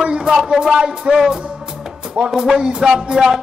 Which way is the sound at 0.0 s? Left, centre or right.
Centre.